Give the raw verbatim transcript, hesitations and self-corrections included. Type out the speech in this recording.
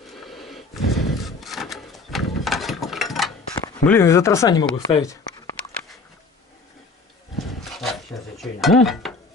Блин, из-за троса не могу вставить. Так, сейчас я что-нибудь.